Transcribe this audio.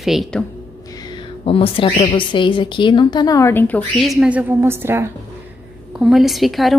Feito. Vou mostrar pra vocês aqui, não tá na ordem que eu fiz, mas eu vou mostrar como eles ficaram.